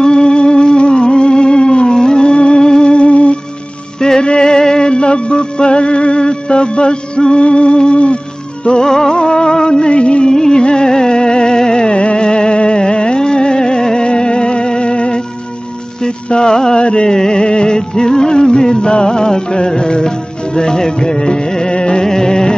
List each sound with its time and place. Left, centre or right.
0.0 s music: left
2.6 s music: left
2.9 s music: left
4.2 s music: left
8.7 s music: centre; by 10.3 s left
10.3 s music: left
16.8 s music: left
17.1 s music: left
22.0 s music: centre